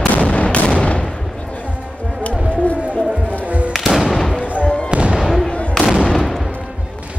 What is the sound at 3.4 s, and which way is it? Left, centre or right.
Music, right.